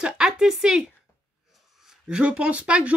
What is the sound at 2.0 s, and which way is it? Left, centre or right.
Speech, centre.